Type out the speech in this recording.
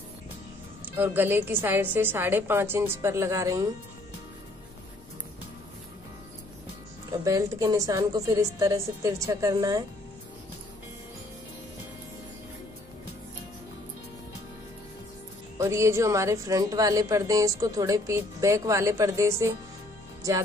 और गले की साइड से 5.5 इंच पर लगा रही हूँ। और बेल्ट के निशान को फिर इस तरह से तिरछा करना है। और ये जो हमारे फ्रंट वाले पर्दे हैं इसको थोड़े बैक वाले पर्दे से ज़्यादा।